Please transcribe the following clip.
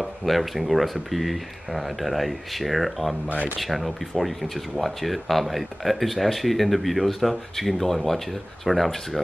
Every single recipe that I share on my channel before, you can just watch it. It's actually in the videos though, so you can go and watch it. So right now I'm just gonna